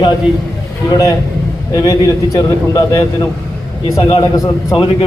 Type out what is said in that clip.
ഹാജി ഇവിടെ വേദിയിൽ എത്തിച്ചേർന്നിട്ടുണ്ട്. അദ്ദേഹത്തിനും ഈ സംഘാടക സമിതിക്ക്.